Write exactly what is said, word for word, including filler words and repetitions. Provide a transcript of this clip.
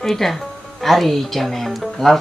এইটা? আরে এইটা ম্যাম, লাল।